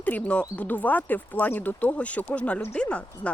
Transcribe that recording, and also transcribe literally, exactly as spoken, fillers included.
Потрібно будувати в плані до того, що кожна людина з